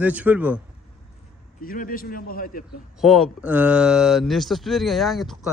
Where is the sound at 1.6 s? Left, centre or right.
Left.